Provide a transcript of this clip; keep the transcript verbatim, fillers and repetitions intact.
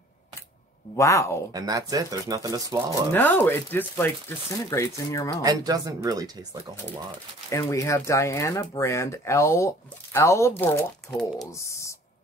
Wow. And that's it. There's nothing to swallow. No, it just like disintegrates in your mouth. And doesn't really taste like a whole lot. And we have Diana brand El Alborotos.